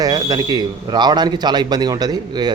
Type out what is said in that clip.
దానికి రావడానికి చాలా ఇబ్బందిగా ఉంటుంది.